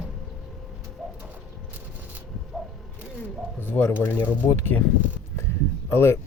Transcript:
Зварювальні роботки. Але